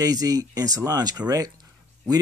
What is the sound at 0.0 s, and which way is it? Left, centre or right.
Speech, right.